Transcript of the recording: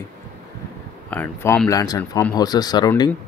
And farmlands and farmhouses surrounding.